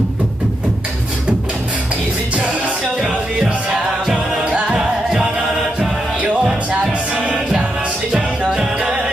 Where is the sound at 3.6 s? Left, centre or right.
Centre.